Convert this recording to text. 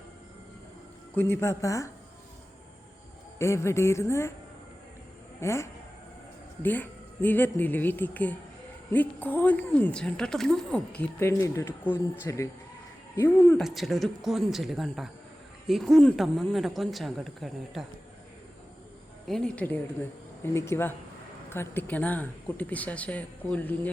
Kunjippappa എവിടെയിരുന്ന്? Day, നീ വരുന്നില്ലേ വീട്ടിക്ക്? നീ കൊഞ്ചണ്ടിട്ട് നോക്കി പെണ്ണിന്റെ ഒരു കൊഞ്ചല്, ഈ ഉണ്ടച്ചയുടെ ഒരു കൊഞ്ചല് കണ്ട. ഈ ഗുണ്ടമ്മ അങ്ങനെ കൊഞ്ചാൻ കിടക്കാണ് കേട്ടാ. എണീറ്റടി ഇവിടുന്ന്, എനിക്ക് വാ. കട്ടിക്കണ കുട്ടി പിശാശെ കൊല്ലും.